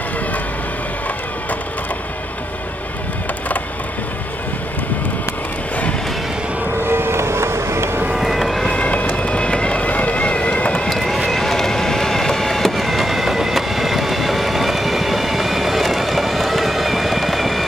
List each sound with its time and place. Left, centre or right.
6.8 s vehicle: right
8.2 s vehicle: centre
8.7 s vehicle: left
10.9 s vehicle: centre